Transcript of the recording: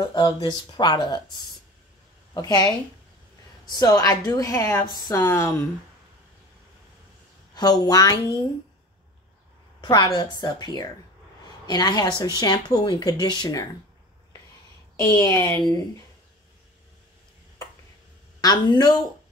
Of this products. Okay, so I do have some Hawaiian products up here, and I have some shampoo and conditioner, and I'm new.